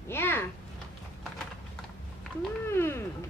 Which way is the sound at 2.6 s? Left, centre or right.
Centre.